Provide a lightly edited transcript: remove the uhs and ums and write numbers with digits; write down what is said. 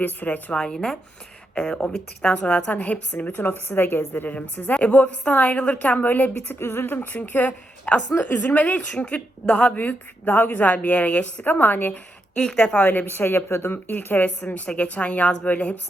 Bir süreç var yine. O bittikten sonra zaten hepsini, bütün ofisi de gezdiririm size. Bu ofisten ayrılırken böyle bir tık üzüldüm çünkü aslında üzülme değil, çünkü daha büyük, daha güzel bir yere geçtik ama hani ilk defa öyle bir şey yapıyordum. İlk hevesim işte geçen yaz böyle hepsini